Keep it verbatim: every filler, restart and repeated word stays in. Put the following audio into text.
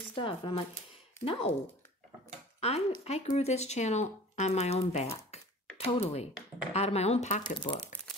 Stuff. And I'm like, no, I, I grew this channel on my own back, totally, out of my own pocketbook.